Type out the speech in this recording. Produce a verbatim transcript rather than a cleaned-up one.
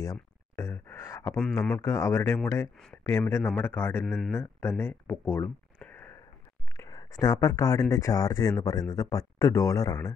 ചെയ്യാം. അപ്പം നമ്മൾക്ക് അവരുടെയും കൂടെ പേയ്മെൻറ്റ് നമ്മുടെ കാർഡിൽ നിന്ന് തന്നെ പൊക്കോളും. സ്നാപ്പർ കാർഡിന്റെ ചാർജ് എന്ന് പറയുന്നത് പത്ത് ഡോളറാണ്.